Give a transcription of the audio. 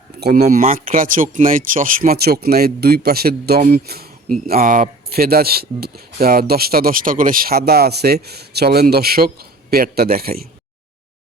কোনো মাকড়া চোখ নাই, চশমা চোখ নাই, দুই পাশের দম ফেদার 10টা 10টা করে সাদা আছে। চলেন দর্শক, পেয়ারটা দেখাই।